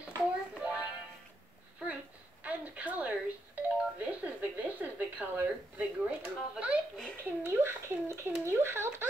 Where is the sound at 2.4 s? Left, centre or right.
Right.